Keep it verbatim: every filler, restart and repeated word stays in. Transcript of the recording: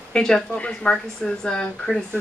Hey Jeff, what was Marcus's uh, criticism?